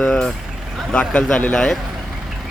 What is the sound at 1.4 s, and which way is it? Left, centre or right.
Speech, left.